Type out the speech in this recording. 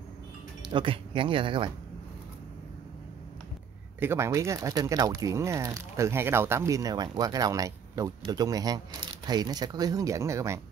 Ok, gắn vô thôi các bạn. Thì các bạn biết á, ở trên cái đầu chuyển từ hai cái đầu 8 pin này các bạn qua cái đầu này, đầu chung này ha, thì nó sẽ có cái hướng dẫn này các bạn.